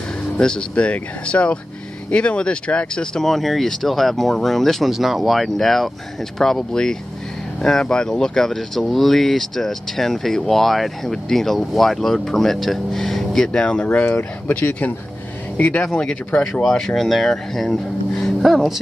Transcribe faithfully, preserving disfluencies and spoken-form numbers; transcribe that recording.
This is big. So even with this track system on here, you still have more room. This one's not widened out. It's probably, uh, by the look of it, it's at least uh, ten feet wide. It would need a wide load permit to get down the road, but you can you can definitely get your pressure washer in there, and I don't see